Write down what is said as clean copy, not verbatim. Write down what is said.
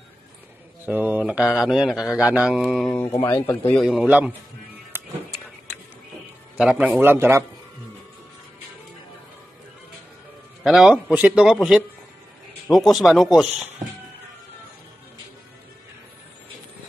So, nakakaano yan, nakakaganang kumain pag tuyo yung ulam. Sarap ng ulam, sarap. Kana oh, pusit dong oh, pusit. Nukos ba, nukos.